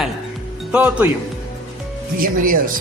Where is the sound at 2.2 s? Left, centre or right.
Right.